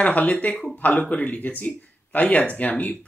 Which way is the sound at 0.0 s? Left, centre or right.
Left.